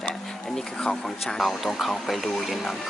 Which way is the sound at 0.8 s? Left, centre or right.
Centre.